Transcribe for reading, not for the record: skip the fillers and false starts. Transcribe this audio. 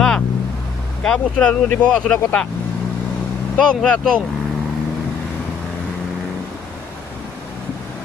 Nah, kamu sudah dulu dibawa sudah kotak. Tong sudah tong.